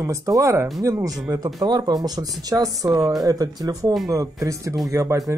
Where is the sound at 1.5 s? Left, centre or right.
Right.